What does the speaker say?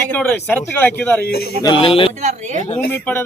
ನೋಡ್ರಿ, ಷರತ್ತುಗಳು ಹಾಕಿದಾರೆ. ಭೂಮಿ ಪಡೆದ.